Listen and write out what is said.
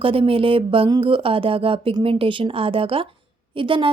ಮುಖದ ಮೇಲೆ ಬಂಗ್ ಆದಾಗ, ಪಿಗ್ಮೆಂಟೇಷನ್ ಆದಾಗ ಇದನ್ನು.